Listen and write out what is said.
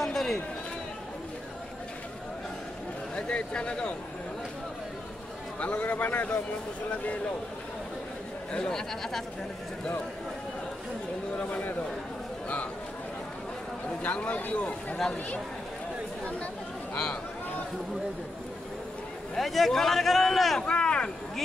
এই যে চানা দাও, ভালো করে বানায় দাও, মশলা দিয়ে দাও। হ্যালো দাও, সুন্দর করে বানায় দাও। হ্যাঁ, তুমি জালমাল দিও। হ্যাঁ, এই যে কালার কালার দোকান।